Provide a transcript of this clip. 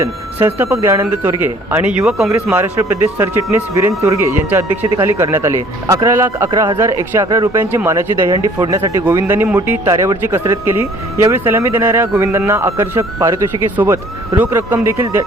संस्थापक दयानंद चोरगे आणि युवक काँग्रेस महाराष्ट्र प्रदेश सरचिटणीस वीरेन चोरगे यांच्या अध्यक्षतेखाली करण्यात आले. 11,11,111 रुपयांची मानाची दहीहंडी फोडण्यासाठी गोविंदांनी मोठी ताऱ्यावरची कसरत केली. यावेळी सलामी देणाऱ्या गोविंदांना आकर्षक पारितोषिकेसोबत रोख रक्कम देखील.